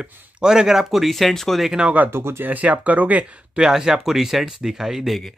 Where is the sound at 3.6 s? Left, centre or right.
Centre.